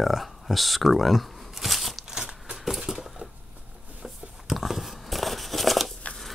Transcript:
A screw in.